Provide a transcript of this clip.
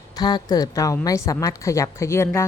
ถ้าเกิดเราไม่สามารถขยับเขยื้อนร่าง